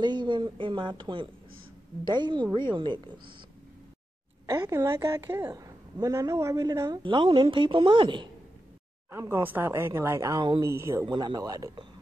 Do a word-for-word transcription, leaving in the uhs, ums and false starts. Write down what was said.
Leaving in my twenties, dating real niggas, acting like I care when I know I really don't, loaning people money. I'm gonna stop acting like I don't need help when I know I do.